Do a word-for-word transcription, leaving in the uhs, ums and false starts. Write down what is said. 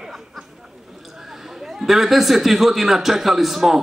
devedesetih godina čekali smo.